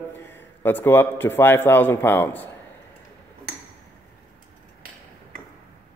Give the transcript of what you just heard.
Let's go up to 5,000 pounds.